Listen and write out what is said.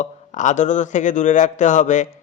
আর্দ্রতা থেকে দূরে রাখতে হবে।